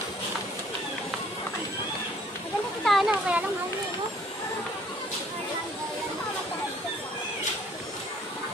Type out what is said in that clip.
Maganda ito sana, kaya lang mahal na eh, no?